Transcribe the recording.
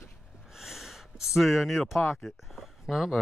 Let's see, I need a pocket. No,